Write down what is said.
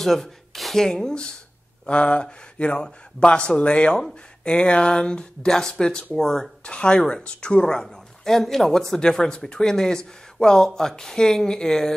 Of kings, basileon, and despots or tyrants, tyrannon. And, you know, what's the difference between these? Well, a king is